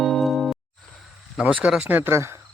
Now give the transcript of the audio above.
ನಮಸ್ಕಾರ ಸ್ನೇಹಿತರೆ.